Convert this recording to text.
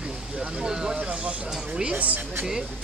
And reels, okay.